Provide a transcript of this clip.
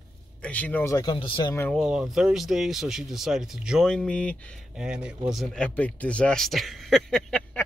And she knows I come to San Manuel on Thursday, so she decided to join me, and it was an epic disaster.